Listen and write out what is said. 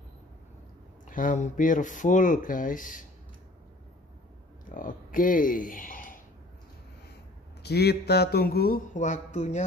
Hampir full guys. Oke, kita tunggu waktunya.